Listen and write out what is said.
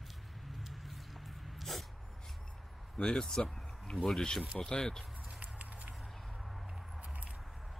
Наесться более чем хватает.